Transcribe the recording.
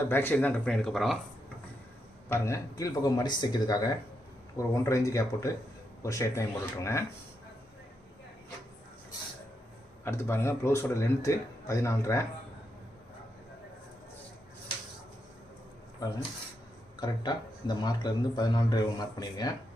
Back side தான் cut பண்ணி எடுக்க போகிறோம். பாருங்கள், கீழ்ப்பக்கம் மடிச்சு தைக்கிறதுக்காக ஒரு 1.5 இன்ச்சு கேப் போட்டு ஒரு ஸ்ட்ரைட் லைன் போட்டுவிட்ருங்க. அடுத்து பாருங்கள், ப்ளவுஸோட லென்த்து 14.5. பாருங்கள், கரெக்டாக இந்த மார்க்லேருந்து 14.5 மார்க் பண்ணிடுங்க.